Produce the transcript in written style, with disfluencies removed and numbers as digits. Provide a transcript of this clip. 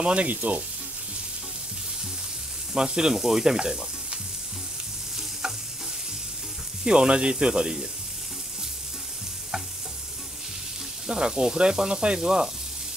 玉ねぎとマッシュルーム、これを炒めちゃいます。火は同じ強さでいいです。だからこうフライパンのサイズは